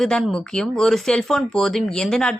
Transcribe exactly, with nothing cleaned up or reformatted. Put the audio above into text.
தான் முக்கியம். ஒரு செல்போன் போதும் எந்த நாட்டு.